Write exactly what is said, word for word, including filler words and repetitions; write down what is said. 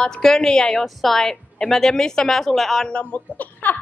Köniä jossain. En mä tiedä, missä mä sulle annan, mutta.